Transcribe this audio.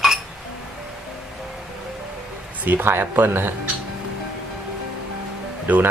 สี pineapple นะฮะ ดูนะ